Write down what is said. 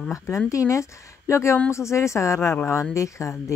Más plantines, lo que vamos a hacer es agarrar la bandeja de